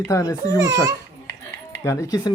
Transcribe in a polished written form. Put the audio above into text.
Bir tanesi yumuşak. Yani ikisini.